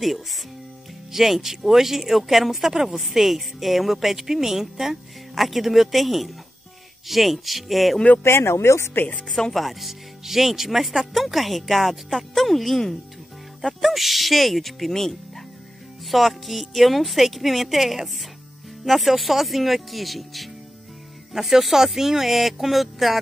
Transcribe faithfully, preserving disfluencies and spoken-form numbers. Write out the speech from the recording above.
Deus. Gente, hoje eu quero mostrar pra vocês é, o meu pé de pimenta aqui do meu terreno. Gente, é, o meu pé não, meus pés, que são vários. Gente, mas tá tão carregado, tá tão lindo, tá tão cheio de pimenta. Só que eu não sei que pimenta é essa. Nasceu sozinho aqui, gente. Nasceu sozinho, é como eu trago.